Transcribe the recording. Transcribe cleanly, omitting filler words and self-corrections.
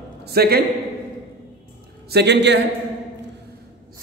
Second क्या है?